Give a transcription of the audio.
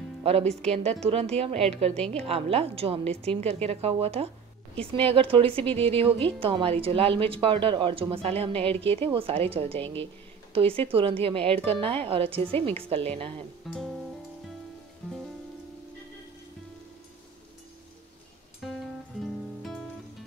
और अब इसके अंदर तुरंत ही हम ऐड कर देंगे आंवला जो हमने स्टीम करके रखा हुआ था। इसमें अगर थोड़ी सी भी देरी होगी तो हमारी जो लाल मिर्च पाउडर और जो मसाले हमने ऐड किए थे वो सारे जल जाएंगे। तो इसे तुरंत ही हमें ऐड करना है और अच्छे से मिक्स कर लेना है।